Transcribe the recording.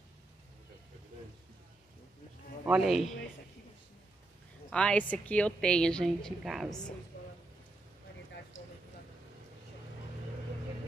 Olha aí. Ah, esse aqui eu tenho, gente, em casa.